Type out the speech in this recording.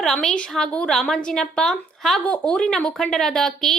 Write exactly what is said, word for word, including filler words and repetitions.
ರಮೇಶ್ ಹಾಗೂ ರಾಮಾಂಜಿನಪ್ಪ ಹಾಗೂ ಊರಿನ ಮುಖಂಡರಾದ ಕೆ.